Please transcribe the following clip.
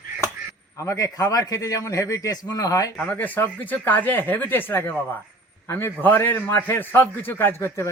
আমাকে খাবার খেতে যেমন হেভি টেস্ট মনে হয়, আমাকে সবকিছু কাজে হেভি টেস্ট লাগে বাবা। আমি ঘরের মাঠের সব কিছু কাজ করতে পারি।